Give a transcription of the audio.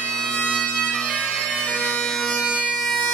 (no speech)